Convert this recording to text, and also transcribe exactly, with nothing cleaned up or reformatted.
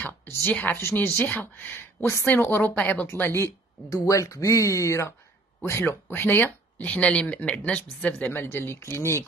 الجيحه، عرفتوا شنو هي الجيحه؟ والصين وأوروبا عباد الله لي دول كبيرة وحلو، وحنايا اللي حنا اللي ما عندناش بزاف زعما ديال les cliniques.